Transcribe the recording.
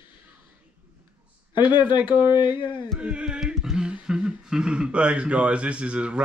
Happy birthday, Corey! Yay. Thanks, guys. This is as